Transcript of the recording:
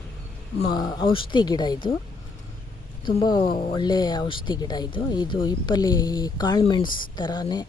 ಔಷಧಿ ಗಿಡ ಇದು. ತುಂಬ ಒಳ್ಳೆಯ ಔಷಧಿ ಗಿಡ ಇದು. ಇದು ಹಿಪ್ಪಲಿ ಕಾಳು ಮೆಣಸು ಥರನೇ.